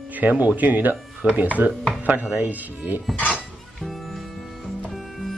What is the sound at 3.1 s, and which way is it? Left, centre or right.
Speech, centre.